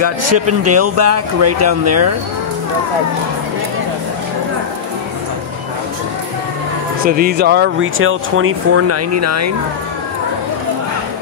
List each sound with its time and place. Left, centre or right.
0.0 s speech: right
7.1 s speech: centre